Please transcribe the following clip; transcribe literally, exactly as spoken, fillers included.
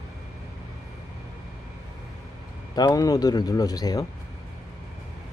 다운로드를 눌러주세요.